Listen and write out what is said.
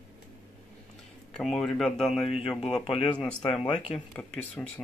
Кому, ребят, данное видео было полезно, ставим лайки, подписываемся.